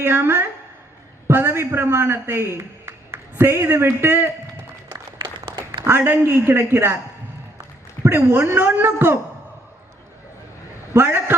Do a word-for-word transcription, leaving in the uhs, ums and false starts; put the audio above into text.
செய்யாம பதவி பிரமாணத்தை செய்துவிட்டு அடங்கி கிடக்கிறார். இப்படி ஒன்னொன்னுக்கும் வழக்கம்.